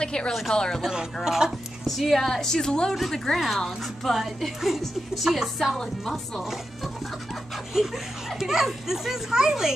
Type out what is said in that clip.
I can't really call her a little girl. She's low to the ground, but she has solid muscle. Yes, this is Hailey.